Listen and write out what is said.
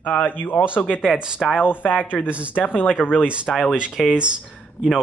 You also get that style factor. This is definitely like a really stylish case. You know,